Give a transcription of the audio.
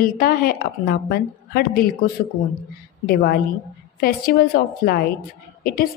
मिलता है अपनापन, हर दिल को सुकून। Diwali, festivals of lights, it is.